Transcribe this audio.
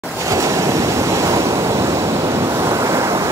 (no speech)